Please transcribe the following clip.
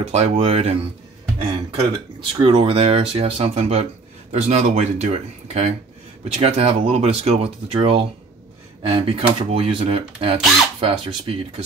Plywood and cut it, screw it over there so you have something, but there's another way to do it, okay? But you got to have a little bit of skill with the drill and be comfortable using it at the faster speed, because